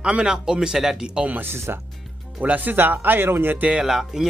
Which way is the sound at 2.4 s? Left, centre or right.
Right.